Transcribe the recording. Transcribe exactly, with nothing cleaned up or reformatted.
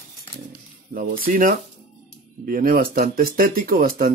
La bocina viene bastante estético, bastante.